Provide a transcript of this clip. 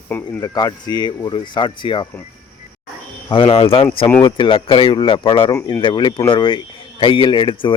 இந்த காட்சியே ஒரு சாட்சியாகும். அதனால்தான் சமூகத்தில் அக்கறையுள்ள பலரும் இந்த விழிப்புணர்வை கையில் எடுத்து.